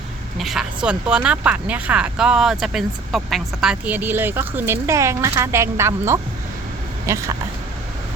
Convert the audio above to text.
เนี่ยค่ะ ส่วนตัวหน้าปัดเนี่ยค่ะ ก็จะเป็นตกแต่งสไตล์ TRD เลยก็คือเน้นแดงนะคะ แดงดำเนาะ เนี่ยค่ะ